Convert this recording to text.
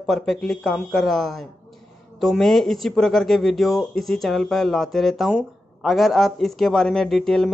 Perfectly काम कर रहा है। तो मैं इसी प्रकार के वीडियो इसी चैनल पर लाते रहता हूँ। अगर आप इसके बारे में डिटेल में।